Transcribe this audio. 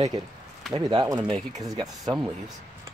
Make it. Maybe that one will make it because it's got some leaves.